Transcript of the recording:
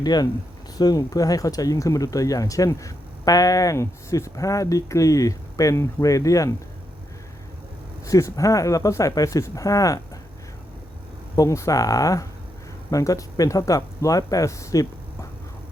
เดียน ซึ่งเพื่อให้เข้าใจยิ่งขึ้นมาดูตัวอย่าง เช่น แปลง 45 ดีกรีเป็นเรเดียน 45 เราก็ใส่ไป 45 องศา มันก็เป็นเท่ากับ 180